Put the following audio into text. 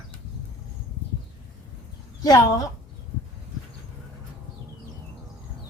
แจ่วครับ